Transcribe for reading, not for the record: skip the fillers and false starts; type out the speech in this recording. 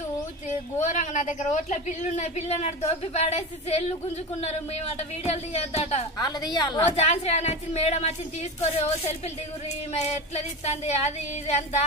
ఘోరంగా నా దగ్గర ఓట్ల పిల్లున్నాయి, పిల్లనాడు దోపి పాడేసి సెల్లు గుంజుకున్నారు. మేము అట వీడియోలు తీయద్దట. ఓ ఝాన్సీ అని వచ్చింది, మేడం వచ్చింది తీసుకోరు, ఓ సెల్ఫీలు దిగురు, ఈమె ఎట్లా తీస్తుంది అది ఇది అని.